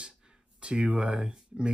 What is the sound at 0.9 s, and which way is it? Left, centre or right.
Speech, right.